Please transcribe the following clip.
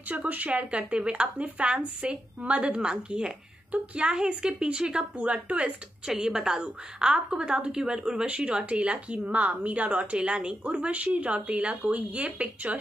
Picture को share करते हुए अपने फैंस से मदद मांगी है। तो क्या है इसके पीछे का पूरा ट्विस्ट, चलिए बता दूं। आपको बता दूं कि उर्वशी रौतेला की मां मीरा रौतेला ने उर्वशी रौतेला को ये पिक्चर